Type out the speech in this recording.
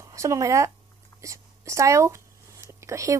Something like that. Style. Got Hey.